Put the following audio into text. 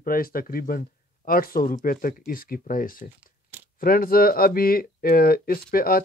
Price तकरीबन 800 रुपये तक इसकी प्राइस है। फ्रेंड्स, अभी इस पे।